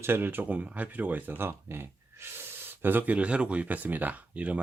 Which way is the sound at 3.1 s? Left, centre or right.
Centre.